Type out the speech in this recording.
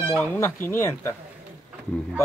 Como en unas 500.